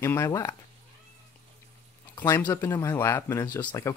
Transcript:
in my lap. Climbs up into my lap and is just like,